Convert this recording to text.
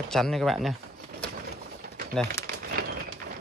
Chắn nha các bạn nhé. Đây.